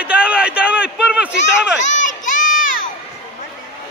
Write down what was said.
Давай, давай, първа си, давай!